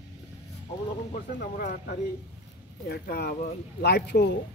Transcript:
অবলোকন করছেন, আমরা তারই একটা লাইভ শো।